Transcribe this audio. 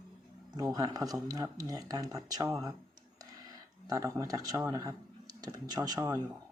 โลหะผสมนะครับเนี่ยการตัดช่อครับ ตัดออกมาจากช่อนะครับ จะเป็นช่อๆอยู่